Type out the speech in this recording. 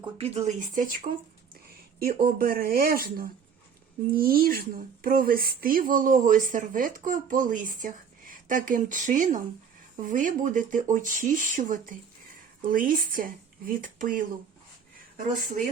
Під листячко і обережно, ніжно провести вологою серветкою по листях. Таким чином ви будете очищувати листя від пилу. Рослина.